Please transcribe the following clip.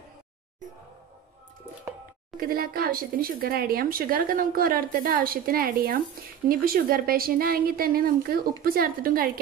നമുക്കിതിലൊക്കെ ആവശ്യത്തിന് sugar add ചെയ്യാം. ഷുഗറൊക്കെ നമുക്ക് ഓരോരുത്തരുടെ ആവശ്യത്തിന് ആഡ് ചെയ്യാം. ഇനിയിപ്പോൾ ഷുഗർ പേഷ്യന്റ് ആണെങ്കിൽ തന്നെ നമുക്ക് ഉപ്പ് ചേർത്തിട്ടും കഴിക്കാം.